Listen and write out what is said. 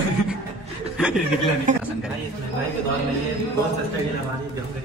निकला नहीं। पसंद करेंगे। इस महंगाई के दौर में ये बहुत सस्ता डील हमारी।